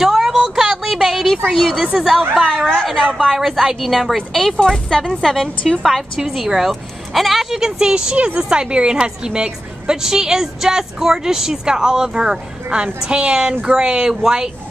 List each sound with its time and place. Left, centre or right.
0.0 s a sound: centre
1.9 s a woman's voice: centre
2.3 s a woman's voice: centre
3.3 s a woman's voice: centre
5.6 s a woman's voice: left
5.9 s a woman's voice: centre
12.6 s a woman's voice: right